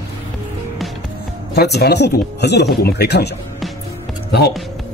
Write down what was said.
它的脂肪的厚度和肉的厚度我们可以看一下，然后。